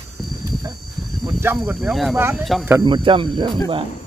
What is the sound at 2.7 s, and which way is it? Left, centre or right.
Speech, centre.